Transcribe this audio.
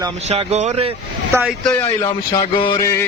সাগরে, তাই তো আইলাম সাগরে।